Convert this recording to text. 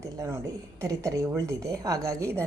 ಇಲ್ಲ ನೋಡಿ, ತರಿ ತರಿ ಉಳಿದಿದೆ. ಹಾಗಾಗಿ ಇದನ್ನು.